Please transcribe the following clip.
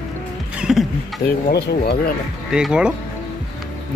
Take वाला सो हुआ। Take वालो।